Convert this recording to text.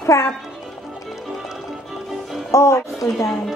Crap. Oh, we're done.